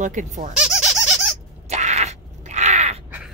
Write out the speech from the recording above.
Looking for.